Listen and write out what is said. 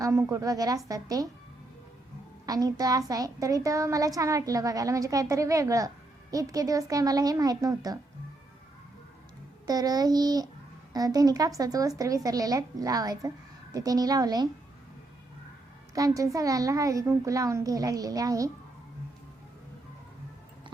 मुकुट वगैरे असतात ते. आणि इथं असं आहे. तर इथं मला छान वाटलं बघायला, म्हणजे काहीतरी वेगळं. इतके दिवस काय मला हे माहीत नव्हतं. तर ही त्यांनी कापसाचं वस्त्र विसरलेलं आहे लावायचं, ते त्यांनी लावलं आहे. कांचन सगळ्यांना हळदी कुंकू लावून घ्यायला लागलेले आहे.